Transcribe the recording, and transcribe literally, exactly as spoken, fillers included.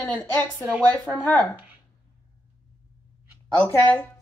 And exit away from her. Okay?